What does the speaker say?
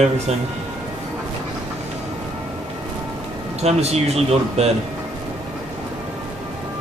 Everything. What time does he usually go to bed?